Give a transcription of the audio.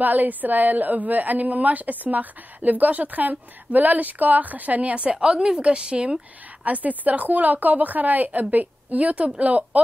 באה לישראל, ואני ממש אשמח לפגוש אתכם, ולא לשכוח שאני אעשה עוד מפגשים, אז תצטרכו לעקוב אחריי ביוטיוב. לעוד.